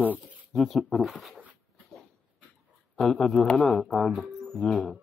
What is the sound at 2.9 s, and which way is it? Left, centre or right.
Speech, centre.